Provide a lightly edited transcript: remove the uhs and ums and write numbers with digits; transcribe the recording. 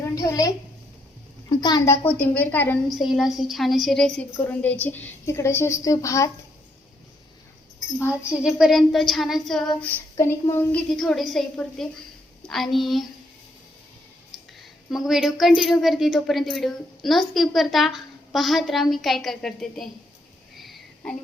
करून ठेवले कांदा, कोथिंबीर, कारण सईला अशी छान अशी रेसिपी करून द्यायची. इकडं शिजतोय भात. भात शिजेपर्यंत छान असं कणिक मळून घेते थोडी सईपुरती आणि मग व्हिडिओ कंटिन्यू करते. तोपर्यंत व्हिडिओ न स्किप करता पाहत राहा मी काय काय करते ते. आणि.